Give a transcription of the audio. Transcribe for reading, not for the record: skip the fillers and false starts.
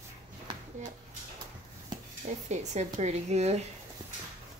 Yep. It fits up pretty good.